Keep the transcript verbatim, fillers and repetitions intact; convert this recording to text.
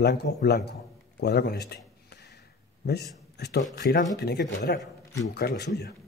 Blanco, blanco. Cuadra con este. ¿Veis? Esto girando tiene que cuadrar y buscar la suya.